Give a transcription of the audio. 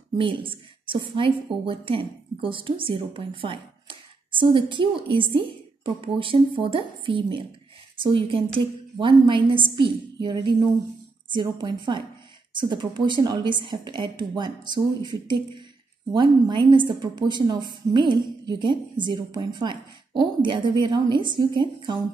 males. So 5 over 10 goes to 0.5. So the Q is the proportion for the female. So you can take 1 minus P, you already know 0.5. So the proportion always have to add to 1. So if you take 1 minus the proportion of male, you get 0.5. Or the other way around is you can count.